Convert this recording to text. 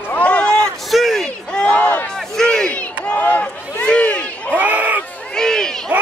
C! C! C! C!